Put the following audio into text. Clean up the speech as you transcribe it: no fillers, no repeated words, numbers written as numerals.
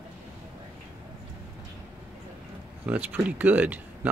That's pretty good.